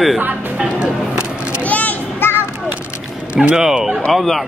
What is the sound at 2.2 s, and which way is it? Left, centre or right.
Children playing, left.